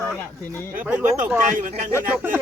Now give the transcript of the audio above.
ละทีนี้ ผมก็ตกใจเหมือนกันมีนาเกลือ